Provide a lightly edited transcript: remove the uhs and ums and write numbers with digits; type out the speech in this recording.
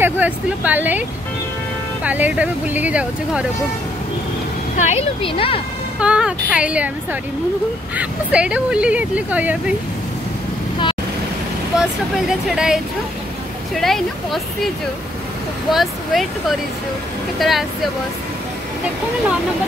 ଆସିଥିଲୁ ପାଲେଟ୍। ପାଲେଟ୍ ଏବେ ବୁଲିକି ଯାଉଛୁ ଘରକୁ। ଖାଇଲୁ ବି ନା? ହଁ, ଖାଇଲେ ଆମେ। ସରି, ମୁଁ ସେଇଟା ଭୁଲି ଯାଇଥିଲି କହିବା ପାଇଁ। ବସ୍ ଷ୍ଟପେଜରେ ଛିଡ଼ା ହେଇଛୁ, ଛିଡ଼ା ହେଇନୁ, ବସିଛୁ, ବସ୍ ୱେଟ୍ କରିଛୁ କେତେବେଳେ ଆସିବ ବସ୍। ଦେଖୁନୁ 9 ନମ୍ବର।